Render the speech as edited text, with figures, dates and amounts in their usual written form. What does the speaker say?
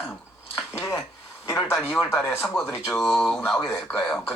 이제 1월달, 2월달에 선거들이 쭉 나오게 될 거예요.